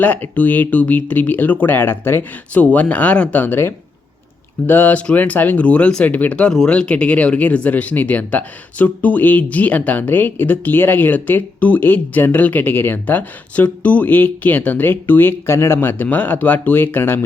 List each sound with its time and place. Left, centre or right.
0.0 s speech: left